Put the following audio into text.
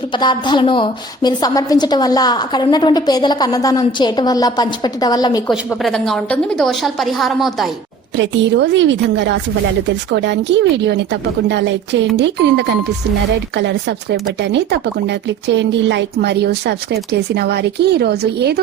పదార్థాలను మీరు సమర్పించటం వల్ల, అక్కడ ఉన్నటువంటి పేదలకు అన్నదానం చేయటం వల్ల, పంచిపెట్టడం వల్ల మీకు శుభప్రదంగా ఉంటుంది. మీ దోషాలు పరిహారం అవుతాయి. ప్రతిరోజు ఈ విధంగా రాశి ఫలాలు తెలుసుకోవడానికి వీడియోని తప్పకుండా లైక్ చేయండి. క్రింద కనిపిస్తున్న red colour subscribe button ని తప్పకుండా క్లిక్ చేయండి. లైక్ మరియు సబ్స్క్రైబ్ చేసిన వారికి ఈ రోజు ఏదో